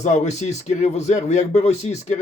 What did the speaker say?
Російські резерви, якби російські